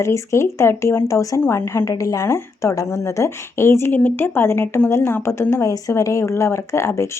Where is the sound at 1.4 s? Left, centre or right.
Left.